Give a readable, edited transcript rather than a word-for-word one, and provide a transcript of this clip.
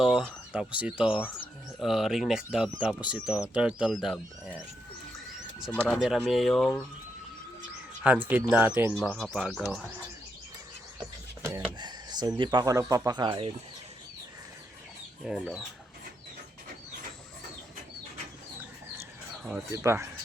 Tapos ito, ringneck dove, tapos ito, turtle dove. Ayan. So marami-rami yung hand feed natin, mga kapagaw. Ayan. So hindi pa ako nagpapakain. Ayan o. O, diba?